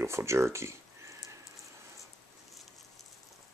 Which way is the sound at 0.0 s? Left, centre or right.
Right.